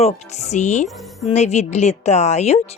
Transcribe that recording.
Горобці не відлітають.